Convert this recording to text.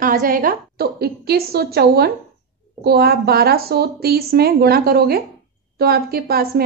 आ जाएगा। तो 2154 को आप 1230 में गुणा करोगे तो आपके पास में।